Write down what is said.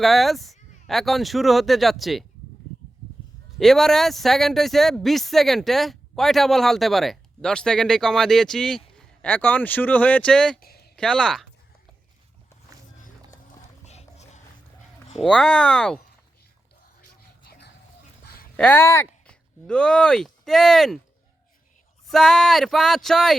Guys, এখন শুরু হতে যাচ্ছে। এবারে সেকেন্ড হয়েছে 20 সেকেন্ডে কয়টা বল হালতে পারে? 10 সেকেন্ডে কমা দিয়েছি। এখন শুরু হয়েছে খেলা। ওয়াও, 1 2 3 4 5 6।